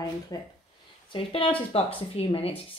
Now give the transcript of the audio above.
Clip. So he's been out his box a few minutes. He's